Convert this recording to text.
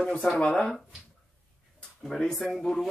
Soinu zahar bat da, bere izenburua.